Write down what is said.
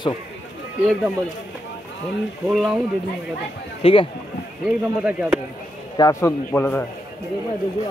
एकदम बता, खोल रहा हूँ, दे दूंगा बता। ठीक है, एकदम बता क्या दे। 400 बोला था। देखो।